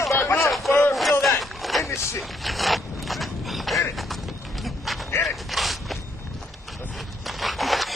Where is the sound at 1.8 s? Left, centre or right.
Left.